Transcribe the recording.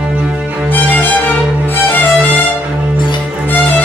(no speech)